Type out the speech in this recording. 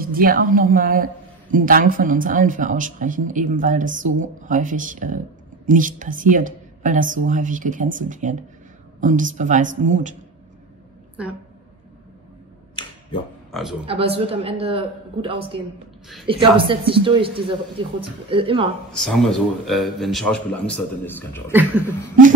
Dir auch nochmal einen Dank von uns allen für aussprechen, eben weil das so häufig nicht passiert, weil das so häufig gecancelt wird. Und es beweist Mut. Ja. Ja, also. Aber es wird am Ende gut ausgehen. Ich glaube, es setzt sich durch, die Chuzpe, immer. Sagen wir so, wenn ein Schauspieler Angst hat, dann ist es kein Schauspieler.